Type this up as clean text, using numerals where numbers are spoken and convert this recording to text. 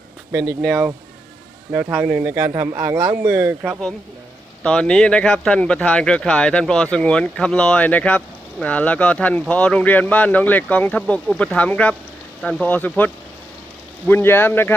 เป็นอีกแนวทางหนึ่งในการทำอ่างล้างมือครับผม ตอนนี้นะครับท่านประธานเครือข่ายท่านผอสงวนคำลอยนะครับแล้วก็ท่านผอโรงเรียนบ้านหนองเหล็กกองทัพบกอุปถัมภ์ครับท่านผอสุพจน์ บุญแย้มนะครับ